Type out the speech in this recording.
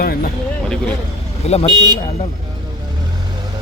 ಮರಿಗುರಿ. ಇಲ್ಲ, ಮರಿಕುರಿಲ್ಲ, ಎರಡಲ್ಲ.